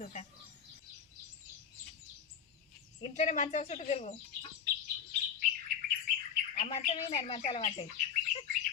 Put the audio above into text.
ఇంట్లోనే మంచం చుట్టూ తిరుగు. ఆ మంచమే నేను మంచాల వంటాయి.